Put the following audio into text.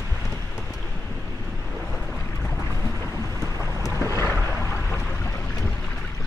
(no speech)